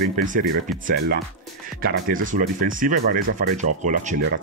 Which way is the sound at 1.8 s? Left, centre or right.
Centre.